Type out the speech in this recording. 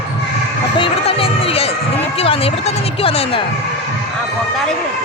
അപ്പൊ ഇവിടെ തന്നെ നിൽക്കുവാന്ന്, ഇവിടെ തന്നെ നിൽക്കുവാന്ന് ഇന്ന്? ആ, പൊങ്കാലയ്ക്ക്.